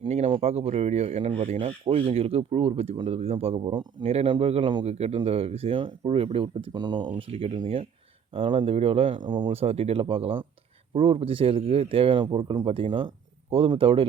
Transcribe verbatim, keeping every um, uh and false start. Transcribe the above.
இன்றைக்கி நம்ம பார்க்க போகிற வீடியோ என்னென்னு பார்த்தீங்கன்னா, கோழி குஞ்சுகளுக்கு புழு உற்பத்தி பண்ணுறதை பற்றி தான் பார்க்க போகிறோம். நிறைய நண்பர்கள் நமக்கு கேட்டிருந்த விஷயம், புழு எப்படி உற்பத்தி பண்ணணும் அப்படின்னு சொல்லி கேட்டிருந்தீங்க. அதனால் இந்த வீடியோவில் நம்ம முழுசாக டீட்டெயிலாக பார்க்கலாம். புழு உற்பத்தி செய்கிறதுக்கு தேவையான பொருட்கள்னு பார்த்தீங்கன்னா, கோதுமை தவிடு.